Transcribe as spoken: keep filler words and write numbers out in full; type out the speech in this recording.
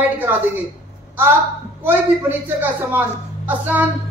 करा देंगे। आप कोई भी फर्नीचर का सामान आसान।